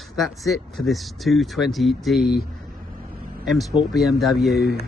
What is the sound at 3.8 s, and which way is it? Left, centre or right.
Speech, left.